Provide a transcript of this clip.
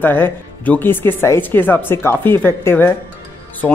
है, जो कि इसके साइज के हिसाब से काफ़ी इफेक्टिव है।